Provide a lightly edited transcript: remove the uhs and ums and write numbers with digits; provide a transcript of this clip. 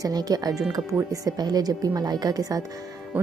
चलें कि अर्जुन कपूर इससे पहले जब भी मलाइका के साथ।